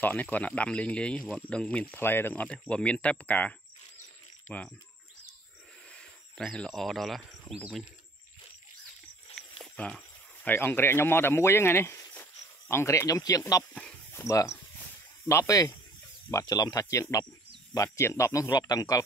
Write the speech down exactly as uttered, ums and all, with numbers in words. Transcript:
តក់នេះគាត់ណាដាំលេងលេង បើដឹងមានផ្លែដឹងអត់ទេ បើមានតែផ្កា បាទ តែល្អដល់ហើយអ៊ំពូមីង បាទ។ ហើយអង្គរៈខ្ញុំមកតែមួយហ្នឹងថ្ងៃនេះ អង្គរៈខ្ញុំជាងដប់ បាទ ដប់ទេ បាទ ច្រឡំថាជាងដប់ បាទ ជាងដប់នោះរាប់តាំងកល។